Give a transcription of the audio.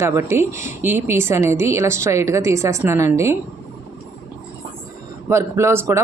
కాబట్టి ఈ పీస్ అనేది ఇలా స్ట్రైట్గా తీసేస్తున్నానండి. వర్క్ బ్లౌజ్ కూడా.